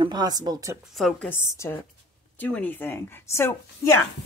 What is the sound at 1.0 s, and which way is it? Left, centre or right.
A woman's voice, centre.